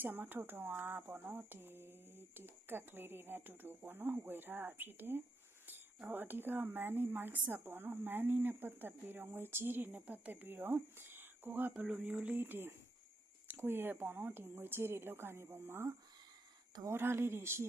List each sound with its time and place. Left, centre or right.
0.0 s a woman's voice: right